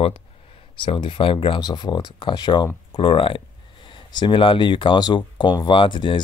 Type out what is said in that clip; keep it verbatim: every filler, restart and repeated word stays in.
What? seventy-five grams of what? Calcium chloride. Similarly, you can also convert the